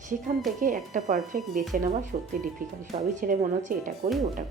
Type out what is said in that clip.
সেখান থেকে একটা পারফেক্ট বেছে নেওয়া সত্যি ডিফিকাল্ট। সবই ছেড়ে মনে হচ্ছে এটা করি ওটা।